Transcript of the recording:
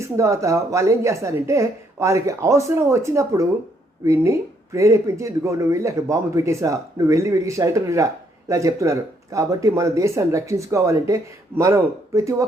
తర్వాత వాళ్ళు ఏం చేస్తారంటే వారికి అవసరం వచ్చినప్పుడు వీడిని ప్రేరేపించి, ఇదిగో నువ్వు వెళ్ళి అక్కడ బాంబు పెట్టేసా, నువ్వు వెళ్ళి వీడికి షెల్టర్ రా, ఇలా చెప్తున్నారు. కాబట్టి మన దేశాన్ని రక్షించుకోవాలంటే మనం ప్రతి ఒక్క